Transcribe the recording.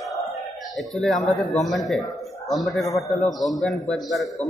Actually আমাদের গভর্নমেন্টের ব্যাপারটা হলো, গভর্নমেন্ট একবার।